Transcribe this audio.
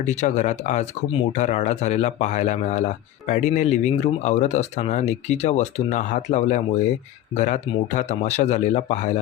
मराठीच्या घरात आज खूप मोठा राडा झालेला पाहायला मिळाला. पॅडीने लिव्हिंग रूम आवरत असताना निक्कीच्या वस्तूंना हात लावल्यामुळे घरात मोठा तमाशा झालेला पाहायला.